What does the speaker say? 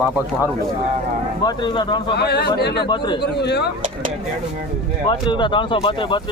આ પાછું સારું લઈ. 32 રૂપિયા 332, 32 રૂપિયા 32, 32 રૂપિયા 332, 32.